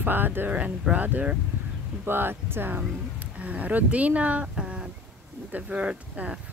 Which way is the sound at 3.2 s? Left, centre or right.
Right.